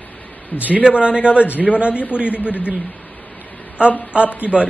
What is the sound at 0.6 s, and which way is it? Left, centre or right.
Speech, right.